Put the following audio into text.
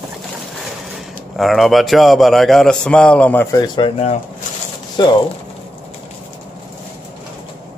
I don't know about y'all, but I got a smile on my face right now. So,